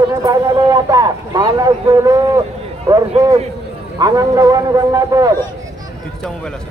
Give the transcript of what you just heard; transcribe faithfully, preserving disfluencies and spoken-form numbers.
Final आहे आता मानस गेलो वर्सेस आनंदवन गंगापूर. कितीचा मोबाईल असेल?